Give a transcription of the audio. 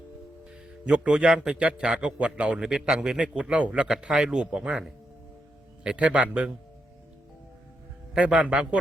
ยกตัวอย่างไปจัดฉากเอาขวดเหล้านี่ไปตั้งไว้ในกุฏิลาว แล้วก็ถ่ายรูปออกมานี่ ให้ไทบ้านเบิ่ง ไทบ้านบางคน